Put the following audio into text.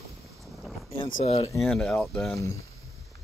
Inside and out done.